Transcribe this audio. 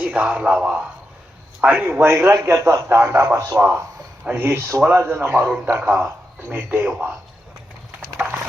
धार लावा आणि वैराग्याचा दांडा बसवा आणि हे 16 जण मारून टाका, तुम्ही देव व्हा.